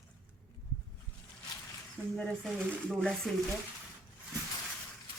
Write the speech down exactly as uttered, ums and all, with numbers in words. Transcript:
सुंदर असं हे डोला सिल्क आहे.